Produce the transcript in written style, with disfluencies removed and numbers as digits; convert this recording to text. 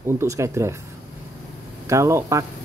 Untuk SkyDrive. Kalau